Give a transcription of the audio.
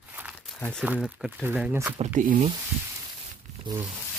Hasil kedelainya seperti ini. Tuh.